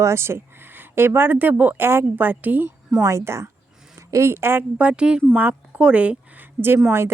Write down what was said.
আসে। এবার দেব এক বাটি ময়দা। এই এক বাটির মাপ করে যে ময়দা।